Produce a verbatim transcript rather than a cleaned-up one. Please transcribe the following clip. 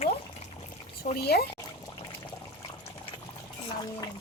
ছড়িয়ে নামিয়ে নেব।